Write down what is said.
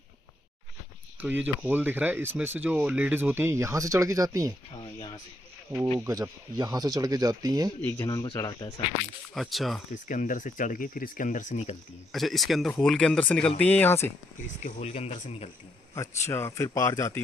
तो ये जो होल दिख रहा है इसमें से जो लेडीज़ होती हैं यहाँ से चढ़ के जाती हैं। हाँ, यहाँ से। वो गजब, यहाँ से चढ़ के जाती हैं। एक जना उनको चढ़ाता है साथ में। अच्छा। तो इसके अंदर से चढ़ के फिर इसके अंदर से निकलती हैं। अच्छा, इसके अंदर होल के अंदर से निकलती हैं यहाँ से, फिर इसके होल के अंदर से निकलती हैं। अच्छा, फिर पार जाती हैं।